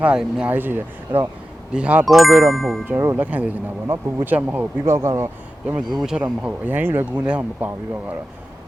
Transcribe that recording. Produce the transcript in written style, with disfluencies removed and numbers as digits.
တွေအများကြီးရှိတယ်အဲ့တော့ဒီဟာပေါ်ပဲတော့မဟုတ်ဘူးကျွန်တော်တို့လက်ခံစေချင်တာပေါ့နော်ဘူဘူချက်မဟုတ်ဘူးပြီးပေါက်ကတော့ပြောမယ်ဘူဘူချက်တော့မဟုတ်ဘူးအရင်ကြီးလွယ်ကူနေအောင်မပါဘူးပြီးပေါက်ကတော့။